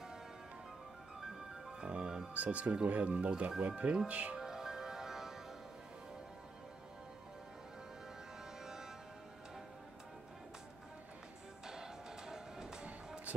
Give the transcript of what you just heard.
So it's going to go ahead and load that web page. So